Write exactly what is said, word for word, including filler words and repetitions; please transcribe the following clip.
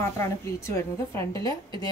മാത്രമാണ് പ്ലീറ്റ്സ് വരുന്നത്. ഫ്രണ്ടിൽ ഇതേ.